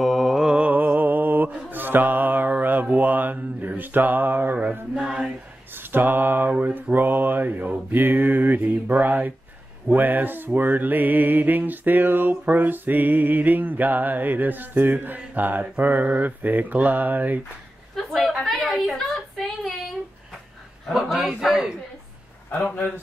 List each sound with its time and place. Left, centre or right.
0.0 s mantra: centre
0.6 s music: right
1.7 s mantra: right
4.9 s a man's voice: centre
5.8 s a sound: right
15.8 s speech: right
18.2 s a sound: centre
20.9 s a man's voice: centre